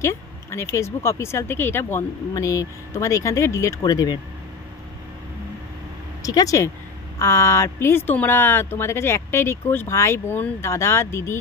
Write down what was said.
মানে Facebook official থেকে এটা মানে তোমাদের এখান থেকে ডিলিট করে দেবে, ঠিক আছে? আর প্লিজ তোমরা, তোমাদের কাছে একটাই রিকোয়েস্ট, ভাই বোন দাদা দিদি।